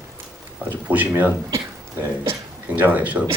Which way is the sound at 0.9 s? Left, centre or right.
Right.